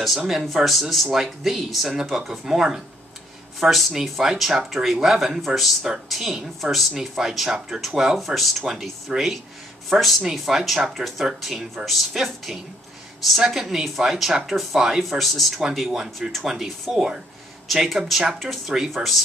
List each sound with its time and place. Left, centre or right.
0.6 s speech: centre